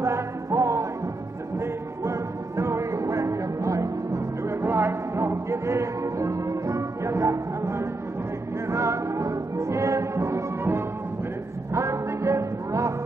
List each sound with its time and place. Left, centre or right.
0.5 s music: right
2.0 s music: right
4.6 s music: right